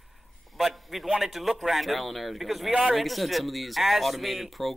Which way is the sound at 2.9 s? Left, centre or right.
Centre.